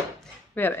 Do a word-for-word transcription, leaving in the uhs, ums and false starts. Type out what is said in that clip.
Weer.